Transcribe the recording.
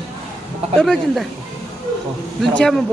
떨어진다. 눈치 한번.